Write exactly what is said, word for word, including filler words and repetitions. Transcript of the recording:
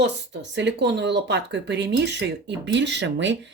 Просто силіконовою лопаткою перемішую, і більше ми.